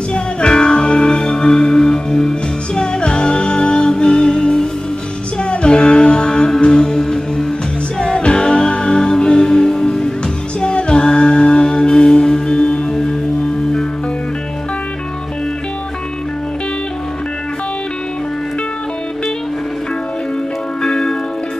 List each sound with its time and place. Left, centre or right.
0.1 s music: left
10.6 s music: left
20.8 s music: left